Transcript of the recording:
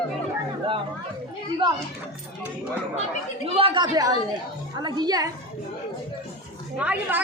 ఇగో నువ్వా కాఫీ అలాగే.